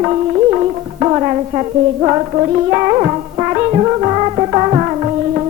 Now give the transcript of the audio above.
মরার সাথে ঘর করিয়া সারিনু ভাত পানি।